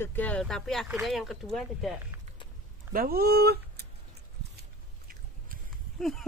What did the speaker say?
Gagal, tapi akhirnya yang kedua tidak. Bawu.